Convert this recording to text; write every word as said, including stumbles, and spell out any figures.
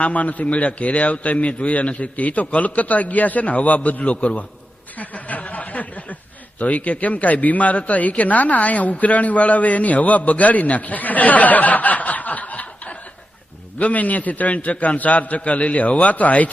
આમાં નથી મળ્યા, ઘેરે આવતા મેં જોયા નથી. કે એ તો કલકત્તા ગયા છે ને હવા બદલો કરવા. તો એ કે કેમ કાંઈ બીમાર હતા? એ કે ના ના, અહીંયા ઉકરાણી વાળા એની હવા બગાડી નાખી. ગમે ત્યાંથી ત્રણ ટકા ચાર ટકા લઈ લે, હવા તો હાઈ.